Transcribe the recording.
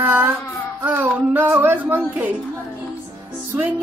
Oh no, where's Monkey? Swing.